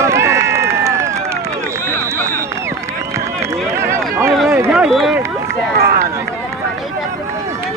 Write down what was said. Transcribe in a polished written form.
Vamos, güey, ya, güey.